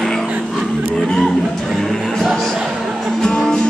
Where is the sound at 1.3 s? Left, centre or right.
Centre.